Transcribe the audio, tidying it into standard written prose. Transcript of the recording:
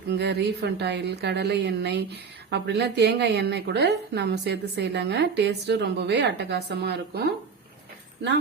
இங்கே refined oil, கடலை எண்ணெய், அப்படின்னா தேங்காய் எண்ணெய் கூட நம்ம சேர்த்து செய்யலாங்க. டேஸ்ட்டு ரொம்பவே அட்டகாசமாக இருக்கும். நான்.